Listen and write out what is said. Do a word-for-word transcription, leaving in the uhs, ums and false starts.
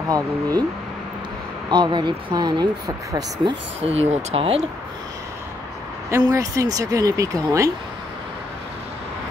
Halloween. Already planning for Christmas, the Yuletide, and where things are gonna be going.